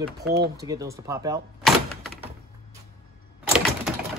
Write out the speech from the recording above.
Good pull to get those to pop out.